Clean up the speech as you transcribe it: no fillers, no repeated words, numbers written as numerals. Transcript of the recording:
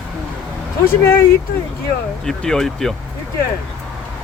조심해, 입도 뛰어. 입 뛰어, 입 뛰어. 이렇게.